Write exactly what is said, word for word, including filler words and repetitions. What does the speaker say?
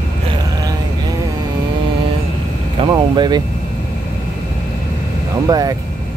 Come on, baby. Come back.